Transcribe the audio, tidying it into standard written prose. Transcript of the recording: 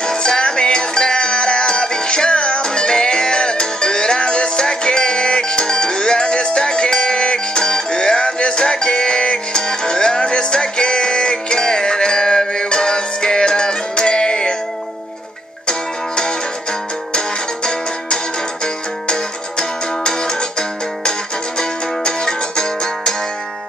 Time is not I become a man, but I'm just a geek. I'm just a geek. I'm just a geek. I'm just a geek, and everyone's scared of me.